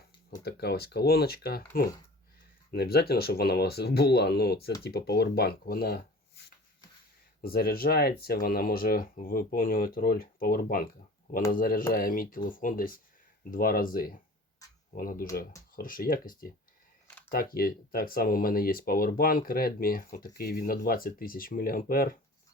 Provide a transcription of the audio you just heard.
Ось така ось колоночка. Ну, не обов'язково, щоб вона у вас була, ну це типу пауербанк. Вона заряджається, вона може виконувати роль пауербанка. Вона заряджає мій телефон десь два рази. Вона дуже хорошої якості. Так само у мене є пауербанк Redmi, отакий він на 20 тисяч мА.